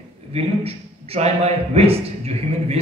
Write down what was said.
Will you try my waste? जो human waste.